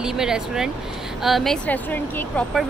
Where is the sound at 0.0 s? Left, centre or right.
Centre.